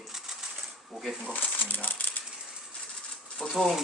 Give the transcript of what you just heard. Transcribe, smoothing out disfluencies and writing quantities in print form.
오게 된 것 같습니다. 보통.